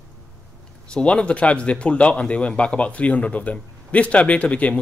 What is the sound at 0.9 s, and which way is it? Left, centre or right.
A man's voice, centre.